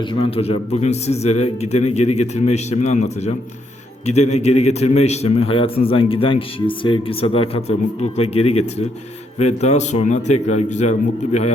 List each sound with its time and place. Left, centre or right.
0.0 s a man's voice: left